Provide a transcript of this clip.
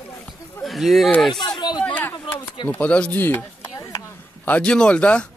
Есть. Ну подожди. 1-0, да?